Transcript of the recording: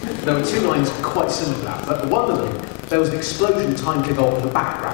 There were two lines quite similar to that, but one of them, there was an explosion timed to go off in the background.